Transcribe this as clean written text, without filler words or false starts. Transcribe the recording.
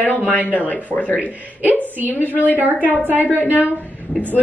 I don't mind at like 4:30. It seems really dark outside right now. It's